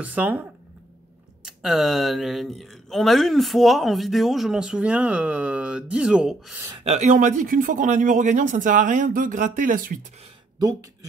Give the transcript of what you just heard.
100. On a eu une fois en vidéo, je m'en souviens, 10 euros. Et on m'a dit qu'une fois qu'on a un numéro gagnant, ça ne sert à rien de gratter la suite. Donc,